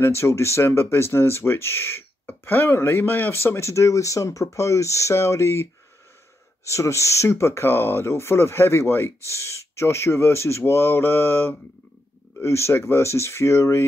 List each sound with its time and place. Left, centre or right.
0.0 s speech: left
3.4 s speech: left